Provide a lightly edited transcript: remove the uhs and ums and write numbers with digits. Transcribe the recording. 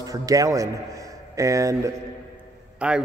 Per gallon. And I